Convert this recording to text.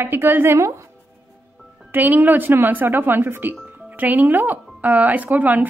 Practicals ఏమో ట్రైనింగ్లో వచ్చిన marks out of 150. ట్రైనింగ్లో I scored one.